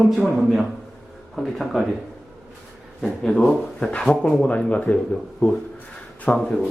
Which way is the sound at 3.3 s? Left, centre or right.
Centre.